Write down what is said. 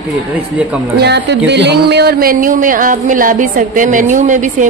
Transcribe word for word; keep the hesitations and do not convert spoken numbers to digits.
Creator इसलिए कम लग रहा है यहाँ पे बिलिंग में और मेन्यू में आप मिला भी सकते हैं, मेन्यू में भी सेम।